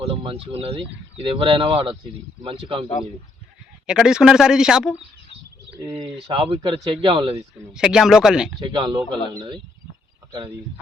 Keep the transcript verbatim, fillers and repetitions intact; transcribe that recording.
పొలం మంచిగా ఉన్నది. ఇది ఎవరైనా వాడచ్చు. ఇది మంచి కంపెనీ ఇది. ఎక్కడ తీసుకున్నారు సార్ ఇది షాపు? ఈ షాప్ ఇక్కడ చెగ్గాంలో తీసుకున్నాం. చెగ్గాం లోకల్ని. చెగ్గాం లోకల్లో ఉన్నది అక్కడ.